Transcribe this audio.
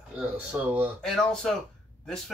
Yeah, so... And also, this